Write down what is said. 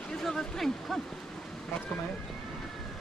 Hier ist noch was drin, komm. Max, komm mal her.